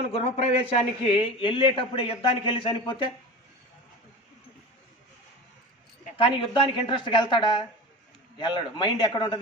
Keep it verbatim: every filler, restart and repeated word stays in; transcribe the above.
గృహప్రవేశానికి వెళ్ళేటప్పుడు యుద్ధానికి వెళ్ళి చనిపోతే, కానీ యుద్ధానికి ఇంట్రెస్ట్గా వెళ్తాడా? వెళ్ళడు. మైండ్ ఎక్కడ ఉంటుంది?